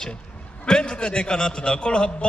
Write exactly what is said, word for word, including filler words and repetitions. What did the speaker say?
Pentru că decanatul de acolo habar